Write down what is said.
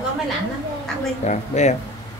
Có máy lạnh đó, tắt đi. Dạ, bé em.